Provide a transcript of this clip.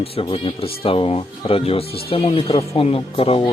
Сьогодні представимо радіосистему мікрофонну караоке.